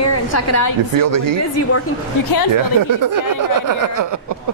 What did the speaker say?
Here and check it out. You feel the heat? Busy working. You can feel the heat standing right here.